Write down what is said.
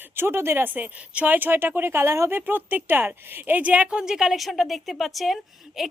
ছোটদের আছে। 6-6টা করে কালার হবে প্রত্যেকটার। এই যে এখন যে কালেকশনটা দেখতে পাচ্ছেন,